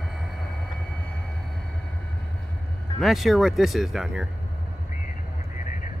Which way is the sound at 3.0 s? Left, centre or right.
Centre.